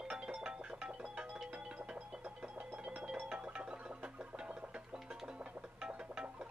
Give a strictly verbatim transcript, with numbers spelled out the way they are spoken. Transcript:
(no speech)